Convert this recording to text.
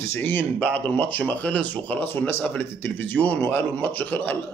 90 بعد الماتش ما خلص وخلاص، والناس قفلت التلفزيون وقالوا الماتش خلص.